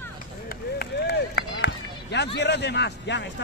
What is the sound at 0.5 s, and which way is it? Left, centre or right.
Run, left.